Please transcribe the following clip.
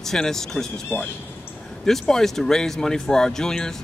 Tennis Christmas Party. This party is to raise money for our juniors.